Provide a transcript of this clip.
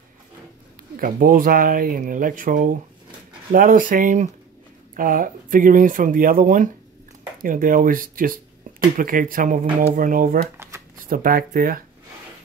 Got Bullseye and Electro. A lot of the same figurines from the other one. You know, they always just duplicate some of them over and over. It's the back there.